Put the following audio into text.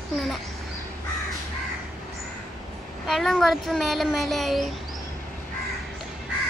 ഇങ്ങനെ വെള്ളം കുറച്ച് മേലെ മേലെ ആയി.